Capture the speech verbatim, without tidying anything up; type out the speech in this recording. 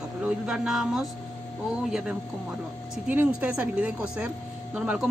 Lo hilvanamos o ya vemos cómo lo... Si tienen ustedes habilidad en coser, normal. Como